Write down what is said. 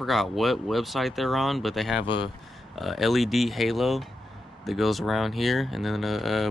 Forgot what website they're on, but they have a LED halo that goes around here, and then a